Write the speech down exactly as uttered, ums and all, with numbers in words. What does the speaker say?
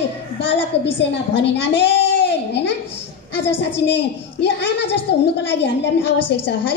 बालकको विषयमा भनिन्। आमेन, होइन? आज साँच्ची नै यो आमा जस्तो हुनुको लागि हामीलाई पनि आवश्यक छ।